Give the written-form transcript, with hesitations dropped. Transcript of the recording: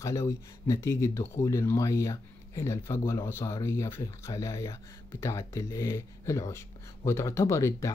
الخلوي نتيجة دخول المية إلى الفجوة العصارية في الخلايا بتاعة العشب. وتعتبر.